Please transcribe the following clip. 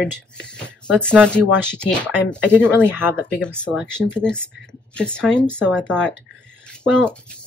Let's not do washi tape. I didn't really have that big of a selection for this time, so I thought, well,